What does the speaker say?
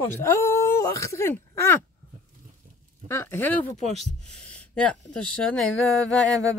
Post. Oh, achterin. Ah, heel veel post. Ja, dus nee, we hebben.